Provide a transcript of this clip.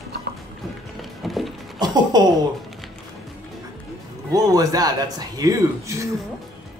Oh, what was that? That's huge.